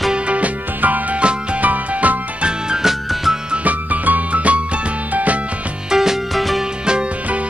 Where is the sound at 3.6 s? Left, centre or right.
Right.